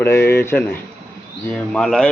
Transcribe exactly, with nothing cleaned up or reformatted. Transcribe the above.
આપણે છે ને જે માલ આવ્યો.